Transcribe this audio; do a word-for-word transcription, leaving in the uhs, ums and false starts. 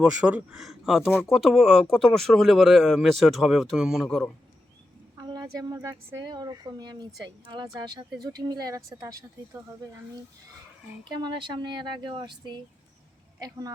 বছর। আহ, তোমার কত ব- কত বছর হলে পরে মেচুরেট হবে তুমি মনে করো? আল্লাহ যেমন রাখছে ওরকমই আমি চাই। আল্লাহ যার সাথে জুটি মিলায় রাখছে তার সাথেই তো হবে। আমি ক্যামেরার সামনে এর আগেও আসছি, এখন।